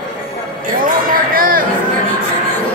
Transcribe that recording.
Go Marquez!